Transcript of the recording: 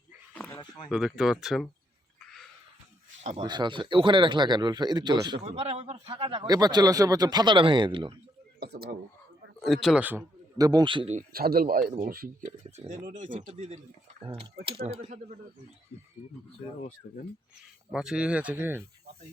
তো দেখতে পাচ্ছেন বিশাল ওখানে রাখলা কেন রুয়েল ভাই? এদিক চলে আসো, এপার চলে আসো, এপার চলে, ফাতাটা ভেঙে দিল। এদিক চলে আসো। দে বংশী, সাজল ভাইয়ের বংশী কে রেখেছে? হ্যাঁ। মাছি হয়েছে কেন?